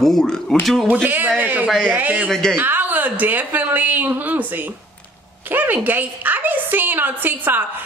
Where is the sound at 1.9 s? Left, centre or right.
Right.